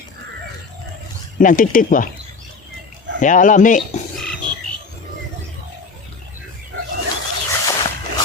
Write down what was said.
ดังติ๊กติ๊กบ่ เดี๋ยวรอบนี้